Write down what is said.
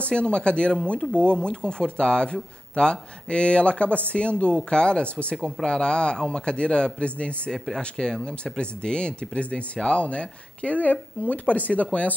Sendo uma cadeira muito boa, muito confortável, tá? Ela acaba sendo cara, se você comparar a uma cadeira presidencial, acho que é, não lembro se é presidente, presidencial, né? Que é muito parecida com essa.